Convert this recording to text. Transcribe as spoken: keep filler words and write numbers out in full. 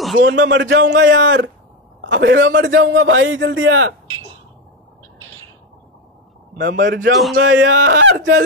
Zone में मर जाऊंगा यार। अबे मैं मर जाऊंगा भाई, जल्दी आ, मैं मर जाऊंगा यार, जल्दी।